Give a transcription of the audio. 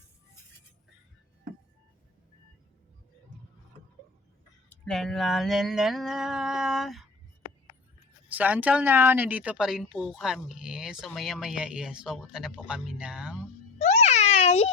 La la la la la. So until now, nandito pa rin po kami. So maya-maya is, papunta na po kami ng